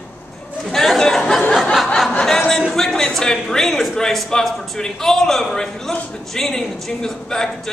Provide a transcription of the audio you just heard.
And then quickly it turned green with gray spots protruding all over it. He looked at the genie, and the genie looked back at